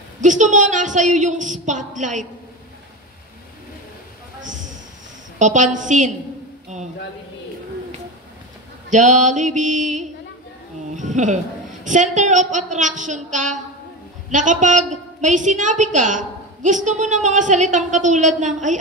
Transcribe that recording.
Gusto mo nasa iyo yung spotlight. Papansin. Oh. Jollibee. Oh. Center of attraction ka. Na kapag may sinabi ka, gusto mo ng mga salitang katulad ng, ay,